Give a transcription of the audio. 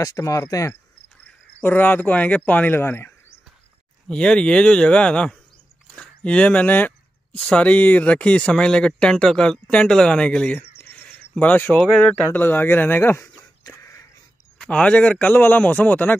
Rest मारते हैं और रात को आएंगे पानी लगाने। यार ये जो जगह है ना, ये मैंने सारी रखी समझ लेकर टेंट लगाने के लिए। बड़ा शौक़ है टेंट लगा के रहने का। आज अगर कल वाला मौसम होता ना,